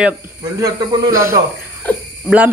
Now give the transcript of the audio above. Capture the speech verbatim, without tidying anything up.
വലിയ സെറ്റപ്പൊന്നും ഇല്ലാട്ടോ.